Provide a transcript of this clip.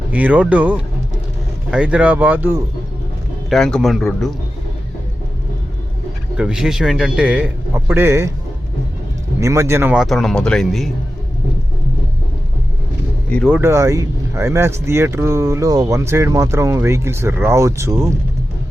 ఈ road Hyderabad tank bund road. ఇక్కడ విశేషం ఏంటంటే అప్పుడే నిమజ్జన వాతావరణం మొదలైంది. ఈ రోడ్డు ఐమాక్స్ థియేటర్లో వన్ సైడ్ మాత్రం వెహికల్స్ రావచ్చు.